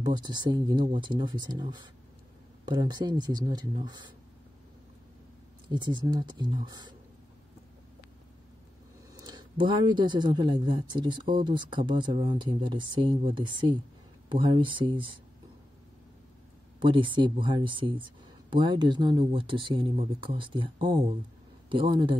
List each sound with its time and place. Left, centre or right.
0.0 s speech: centre
5.7 s speech: centre
9.2 s speech: centre
16.8 s speech: centre